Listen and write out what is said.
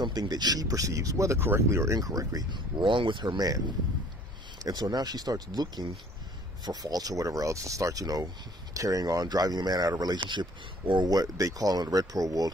Something that she perceives, whether correctly or incorrectly, wrong with her man. And so now she starts looking for faults or whatever else, and starts, carrying on, driving a man out of a relationship, or what they call in the red pill world,